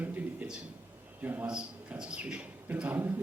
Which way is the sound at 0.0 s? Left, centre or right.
Right.